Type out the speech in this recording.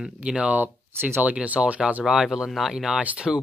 You know, since Ole Gunnar Solskjaer's arrival and that, you know, I still